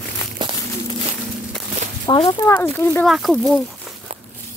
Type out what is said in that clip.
Why do I feel like there's going to be like a wolf?